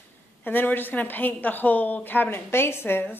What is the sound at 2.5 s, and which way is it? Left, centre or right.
Speech, left.